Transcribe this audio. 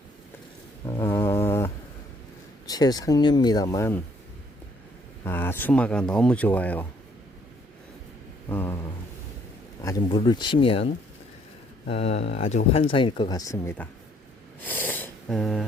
최상류입니다만 수마가 너무 좋아요. 아주 물을 치면 아주 환상일 것 같습니다.